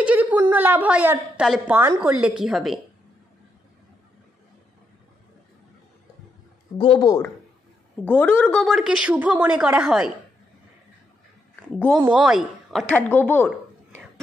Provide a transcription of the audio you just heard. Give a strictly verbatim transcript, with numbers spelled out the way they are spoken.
যদি পুণ্য লাভ হয়, আর তাহলে পান করলে কি হবে? গোবর, গরুর গোবরকে শুভ মনে করা হয়। গোময় অর্থাৎ গোবর।